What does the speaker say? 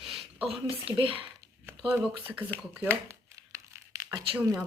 Oh, mis gibi Toybox sakızı kokuyor. Açılmıyor.